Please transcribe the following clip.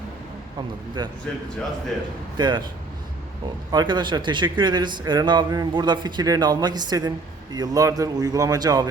Anladım. Değer. Güzel bir cihaz, değer. Değer. Arkadaşlar teşekkür ederiz. Eren abimin burada fikirlerini almak istedim. Yıllardır uygulamacı abim.